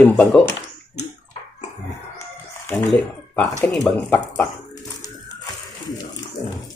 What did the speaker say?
Yung bangko. Yang pa kani bang pakpak.